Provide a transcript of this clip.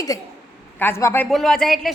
ગઈ. કાચબાભાઈ બોલવા જાય એટલે.